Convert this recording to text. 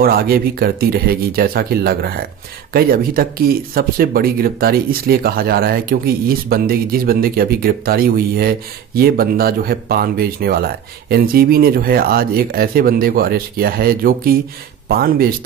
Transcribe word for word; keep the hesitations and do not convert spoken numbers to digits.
और आगे भी करती रहेगी जैसा कि लग रहा है। गाइस अभी तक की सबसे बड़ी गिरफ्तारी इसलिए कहा जा रहा है क्योंकि इस बंदे की जिस बंदे की अभी गिरफ्तारी हुई है ये बंदा जो है पान बेचने वाला है। N C B ने जो है आज एक ऐसे बंदे को अरेस्ट किया है जो कि पान बेचता।